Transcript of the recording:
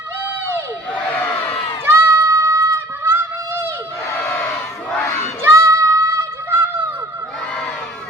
Jai Bhavani! Jai Jijau!